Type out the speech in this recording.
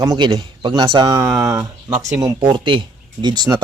Kamukil eh, pag nasa maximum 40 gauge na.